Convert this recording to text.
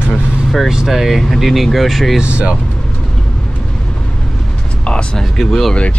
First, I do need groceries, so it's awesome. There's a good wheel over there.